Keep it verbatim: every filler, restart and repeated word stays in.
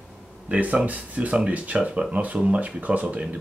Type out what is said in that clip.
There's some still some discharge, but not so much because of the antibiotics.